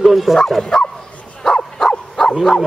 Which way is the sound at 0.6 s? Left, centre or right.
Left.